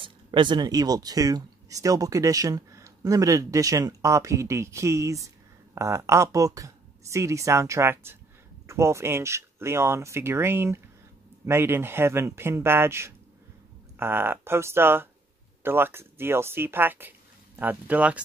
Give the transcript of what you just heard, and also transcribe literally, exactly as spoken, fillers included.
Resident Evil two Steelbook Edition, Limited Edition R P D keys, uh, art book, C D soundtrack, twelve inch Leon figurine, Made in Heaven pin badge, uh, poster, deluxe D L C pack. Uh, the deluxe